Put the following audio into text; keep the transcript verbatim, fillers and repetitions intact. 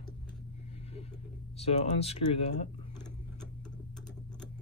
So unscrew that.